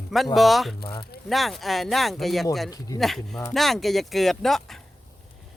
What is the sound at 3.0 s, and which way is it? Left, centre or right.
Speech, centre.